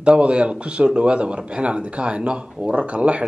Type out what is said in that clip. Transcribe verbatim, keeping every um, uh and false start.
Daawadayaal, kusoo dhawaada warbixin aan idinka hayno wararka la.